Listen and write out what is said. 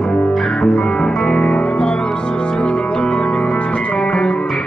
I thought it was just you and the one when you were just talking over.